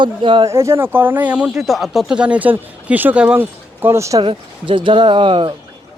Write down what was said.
এ যেন করে নাই, এমনটি তথ্য জানিয়েছেন কৃষক এবং কলস্টার যারা।